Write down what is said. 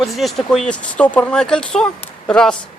Вот здесь такое есть стопорное кольцо. Раз.